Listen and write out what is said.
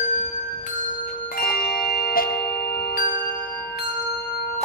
(no speech)